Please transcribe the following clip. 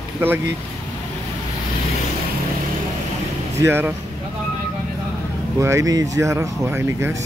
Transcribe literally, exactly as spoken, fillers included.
Kita lagi ziarah. Wah, ini ziarah. Wah, ini guys.